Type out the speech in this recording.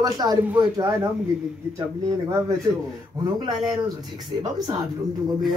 Abahlali mfowethu, hayi nami ngijabulile ngoba bethe unokulalela uzothi kuseba msabi lo muntu ngoba.